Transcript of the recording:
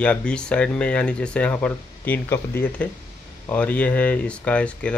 या beach side में, यानी जैसे यहाँ पर 3 कप दिए थे। और ये है इसका स्केलर।